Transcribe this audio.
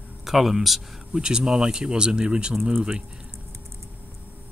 Columns, which is more like it was in the original movie.